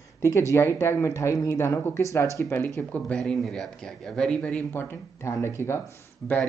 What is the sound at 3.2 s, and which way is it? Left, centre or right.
Speech, centre.